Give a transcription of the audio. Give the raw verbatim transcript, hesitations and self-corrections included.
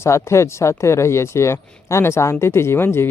સાથે જ સાથે રહીએ છીએ અને શાંતિથી જીવન જીવીએ.